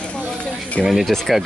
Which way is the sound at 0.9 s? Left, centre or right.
Centre.